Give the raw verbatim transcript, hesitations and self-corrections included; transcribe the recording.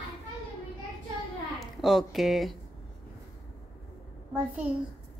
Limited चल रहा है। ओके। बस।